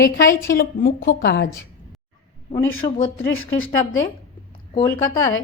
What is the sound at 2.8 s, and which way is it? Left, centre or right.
Speech, centre.